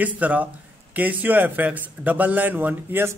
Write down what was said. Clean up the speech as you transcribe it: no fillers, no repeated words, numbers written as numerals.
इस तरह Casio FX 991 ES।